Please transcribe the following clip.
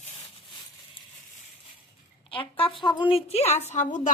1 cup সাবু নিচ্ছি, আর সাবুর।